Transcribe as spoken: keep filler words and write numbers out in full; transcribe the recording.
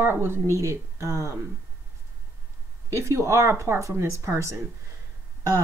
Was needed. Um, if you are apart from this person, uh,